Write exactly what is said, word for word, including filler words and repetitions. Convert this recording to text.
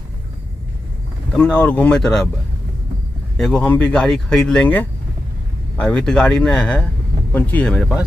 तब ना और घूमते रहबै। एगो हम भी गाड़ी खरीद लेंगे। अभी तो गाड़ी नहीं है, कौन चीज़ है मेरे पास।